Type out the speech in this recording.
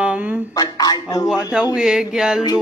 But I What a way, girl.